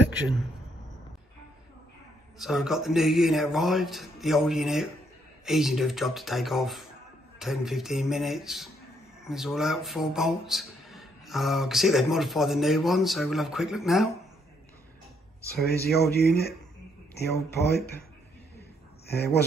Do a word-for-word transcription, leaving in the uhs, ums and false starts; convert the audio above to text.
Connection. So I've got the new unit arrived, the old unit, easy enough job to take off, ten fifteen minutes. It's all out, four bolts. Uh, I can see they've modified the new one, so we'll have a quick look now. So here's the old unit, the old pipe. Uh, it was